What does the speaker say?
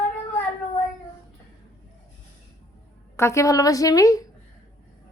কাকে ভালোবাসি আমি?